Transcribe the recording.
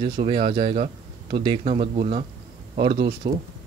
सुबह आ जाएगा, तो देखना मत भूलना। और दोस्तों।